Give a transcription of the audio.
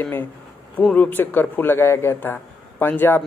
में पूर्ण रूप से कर्फ्यू लगाया गया था। पंजाब।